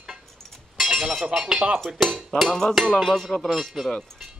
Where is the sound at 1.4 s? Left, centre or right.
Right.